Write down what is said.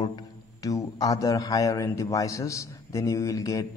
To other higher end devices, then you will get.